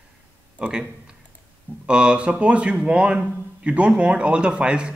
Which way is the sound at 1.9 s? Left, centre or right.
Centre.